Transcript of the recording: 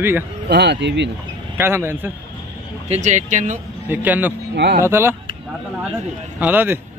का? हा, ते बी ना. काय सांगता यांचं? त्यांचे 91. 91. हा. दाताला? दाताला आधा ते. आधा ते.